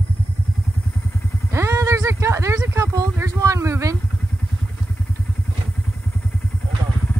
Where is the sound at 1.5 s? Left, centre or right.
Centre.